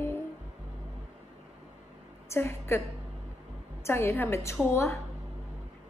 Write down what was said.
ចេះគិតចង់និយាយថា mature។